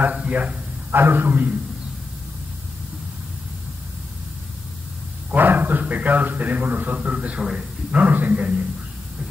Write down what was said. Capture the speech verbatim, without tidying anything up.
Gracia a los humildes. ¿Cuántos pecados tenemos nosotros de soberbios? No nos engañemos.